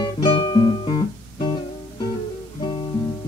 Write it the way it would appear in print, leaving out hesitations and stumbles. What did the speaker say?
(no speech)